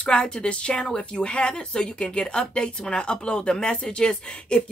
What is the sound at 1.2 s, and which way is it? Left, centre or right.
A woman's voice, left.